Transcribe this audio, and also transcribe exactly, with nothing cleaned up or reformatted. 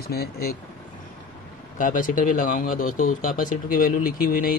इसमें एक कैपेसिटर भी लगाऊंगा दोस्तों। उस कैपेसिटर की वैल्यू लिखी हुई नहीं।